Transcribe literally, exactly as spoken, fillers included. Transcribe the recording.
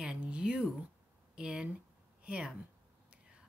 And you in him.